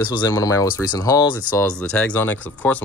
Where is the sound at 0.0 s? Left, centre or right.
Centre.